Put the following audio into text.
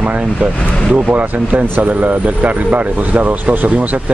Permanente dopo la sentenza del TAR di Bari depositata lo scorso 1 settembre.